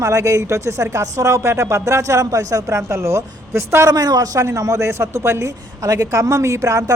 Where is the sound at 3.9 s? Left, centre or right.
Right.